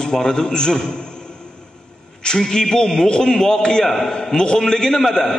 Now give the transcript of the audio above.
Bor edi, uzr. Chunki bu muhim voqea. Muhimligi nimada?